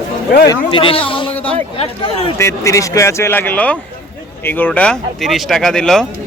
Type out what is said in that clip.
33 কয়া চলে গেল এই গরুটা, 30 টাকা দিল।